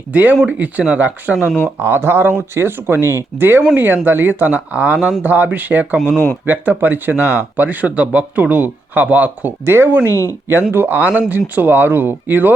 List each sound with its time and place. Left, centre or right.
0.1 s speech: right
1.8 s speech: right
10.1 s speech: left
10.5 s speech: right